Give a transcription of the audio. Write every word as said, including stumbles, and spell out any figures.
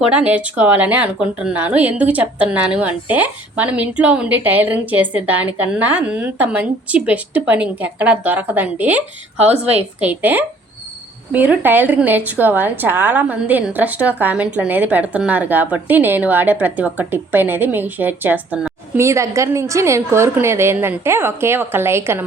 కూడా నేర్చుకోవాలని అనుకుంటున్నాను. ఎందుకు చెప్తున్నాను అంటే, మనం ఇంట్లో ఉండి టైలరింగ్ చేసే దానికన్నా అంత మంచి బెస్ట్ పని ఇంకెక్కడా దొరకదండి హౌస్ వైఫ్కి అయితే. మీరు టైలరింగ్ నేర్చుకోవాలని చాలామంది ఇంట్రెస్ట్గా కామెంట్లు అనేది పెడుతున్నారు కాబట్టి నేను వాడే ప్రతి ఒక్క టిప్ అనేది మీకు షేర్ చేస్తున్నాను. మీ దగ్గర నుంచి నేను కోరుకునేది ఏంటంటే ఒకే ఒక లైక్ అనమాట.